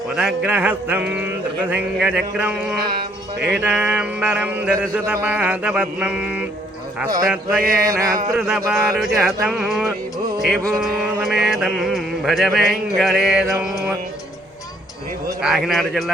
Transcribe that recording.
ఉదగ్రహస్తం ధృతసింగచక్రం పీతాంబరం దర్శితపాదపద్మం హస్తద్వయేన ధృతపారుజాతం శ్రీభూసమేతం భజ వెంకటేశం. కాకినాడ జిల్లా.